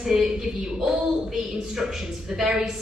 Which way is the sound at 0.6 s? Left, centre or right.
Centre.